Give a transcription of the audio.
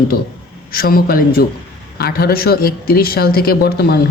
সমকালীন যুগ 1831 সাল থেকে বর্তমান।